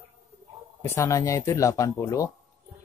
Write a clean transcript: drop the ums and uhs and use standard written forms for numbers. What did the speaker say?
Kesananya itu 80.